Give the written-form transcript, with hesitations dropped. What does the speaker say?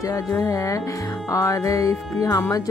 जो है और इसकी हमद।